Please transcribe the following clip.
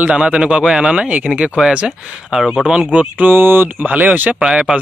দানা তেনেকুৱাকৈ অনা নাই, এইখিনিকে খুৱাই আছে। আৰু বৰ্তমান গ্ৰ'থটো ভালেই হৈছে, প্ৰায় 5।